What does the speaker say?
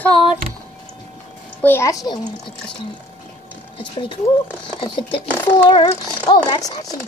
Card. Wait, actually, I want to put this on. That's pretty cool. I've put it before. Oh, that's actually